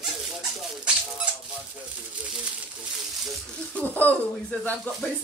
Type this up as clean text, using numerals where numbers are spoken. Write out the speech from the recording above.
Let's start with Van Persie was against Whoa, he says, I've got most.